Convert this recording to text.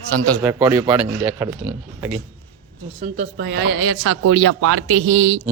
સંતોષભાઈ કોડિયું પાડીને દેખાડું તમને. બાકી. संतोष भाई ऐसा कोड़िया पाड़ते ही।